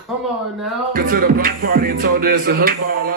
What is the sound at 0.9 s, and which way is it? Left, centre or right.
Music, right.